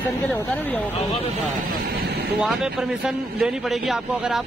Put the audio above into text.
के लिए होता है ना भैया वो, तो वहाँ पे परमिशन लेनी पड़ेगी आपको अगर आप।